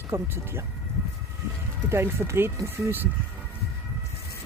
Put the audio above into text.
Komm zu dir. Mit deinen verdrehten Füßen.